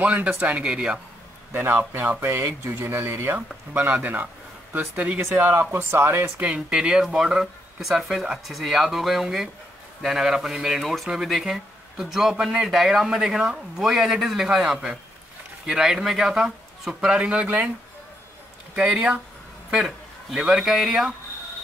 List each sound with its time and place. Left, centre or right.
0.0 s speech: right
1.5 s speech: right
2.2 s speech: right
2.7 s speech: right
5.3 s speech: right
6.4 s speech: centre
17.3 s speech: right
19.7 s a man's voice: centre